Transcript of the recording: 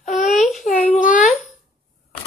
Three, 1.